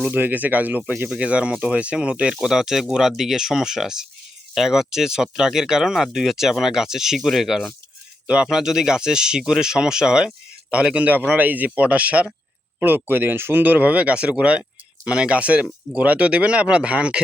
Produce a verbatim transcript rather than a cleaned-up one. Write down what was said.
হলুদ হয়ে গেছে, গাছগুলো পেকে পেকে যাওয়ার মতো হয়েছে। মূলত এর কথা হচ্ছে গোড়ার দিকে সমস্যা আছে। এক হচ্ছে ছত্রাকের কারণ, আর দুই হচ্ছে আপনার গাছের শিকড়ের কারণ। তো আপনার যদি গাছের শিকড়ের সমস্যা হয় তাহলে কিন্তু আপনারা এই যে পটাশ সার প্রয়োগ করে দেবেন সুন্দরভাবে গাছের গোড়ায়, মানে গাছের গোড়ায় তো দেবেন না, আপনার ধান।